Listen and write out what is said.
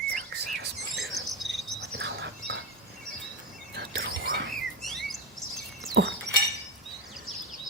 Так, зараз подивимось. Одна лапка та друга. О!